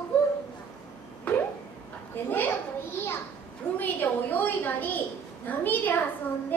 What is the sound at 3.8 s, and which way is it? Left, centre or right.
Speech, left.